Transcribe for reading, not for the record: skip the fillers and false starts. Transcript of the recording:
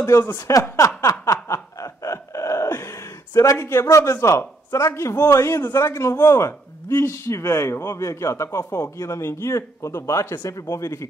Deus do céu. Será que quebrou, pessoal? Será que voa ainda? Será que não voa? Vixe, velho. Vamos ver aqui, ó. Tá com a folguinha na main gear. Quando bate é sempre bom verificar.